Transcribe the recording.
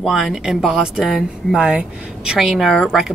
One in Boston. My trainer recommended.